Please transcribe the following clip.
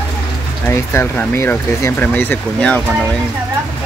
Ahí está el Ramiro, que siempre me dice cuñado cuando ven.